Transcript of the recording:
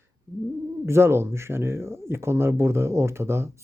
Güzel olmuş. Yani ikonlar burada ortada.